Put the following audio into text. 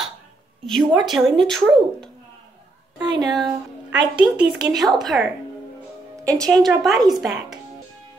You are telling the truth. I know. I think these can help her and change our bodies back.